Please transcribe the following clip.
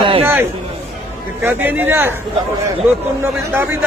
নাই। কাদিয়ানীরা নতুন নবীর দাবি।